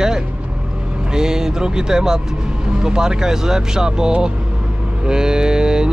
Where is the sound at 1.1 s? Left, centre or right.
Centre.